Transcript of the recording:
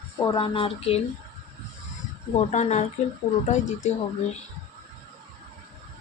কোরা নারকেল, গোটা নারকেল পুরোটাই দিতে হবে।